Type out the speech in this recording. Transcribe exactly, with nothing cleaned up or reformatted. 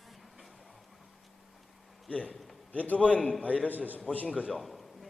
예, 베토벤 바이러스에서 보신 거죠?